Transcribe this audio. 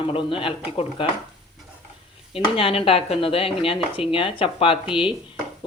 നമ്മളൊന്ന് ഇളക്കി കൊടുക്കാം. ഇന്ന് ഞാൻ ഉണ്ടാക്കുന്നത് എങ്ങനെയാണെന്ന് വെച്ച് കഴിഞ്ഞാൽ ചപ്പാത്തി.